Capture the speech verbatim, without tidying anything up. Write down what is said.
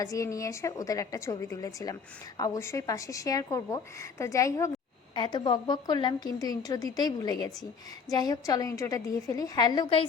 সাজিয়ে নিয়ে এসে ওদের একটা ছবি তুলেছিলাম, অবশ্যই পাশে শেয়ার করব। তো যাই হোক, এত বক বক করলাম কিন্তু ইন্ট্রো দিতেই ভুলে গেছি। যাই হোক, চলো ইন্ট্রোটা দিয়ে ফেলি। Hello guys.